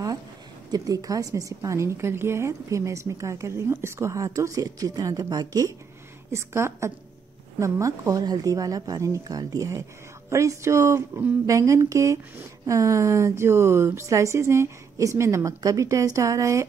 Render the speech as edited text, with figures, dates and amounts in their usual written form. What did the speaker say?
जब देखा इसमें से पानी निकल गया है तो फिर मैं इसमें क्या कर रही हूँ, इसको हाथों से अच्छी तरह दबा के इसका नमक और हल्दी वाला पानी निकाल दिया है। और इस जो बैंगन के जो स्लाइसेस हैं इसमें नमक का भी टेस्ट आ रहा है।